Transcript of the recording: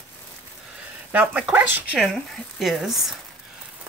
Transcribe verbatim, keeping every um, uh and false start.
Now, my question is,